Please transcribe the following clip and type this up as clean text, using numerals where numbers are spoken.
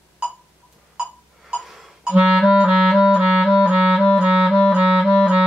(no speech)